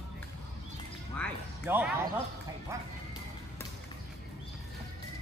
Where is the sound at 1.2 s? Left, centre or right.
Centre.